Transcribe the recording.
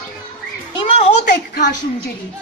Հիմա հոտ եք քաշում ջրից։